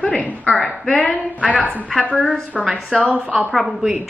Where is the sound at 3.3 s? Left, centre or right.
Centre.